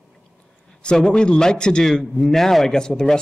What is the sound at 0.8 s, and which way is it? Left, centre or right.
Speech, left.